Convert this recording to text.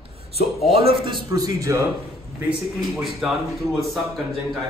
So all of this procedure basically was done through a subconjunctival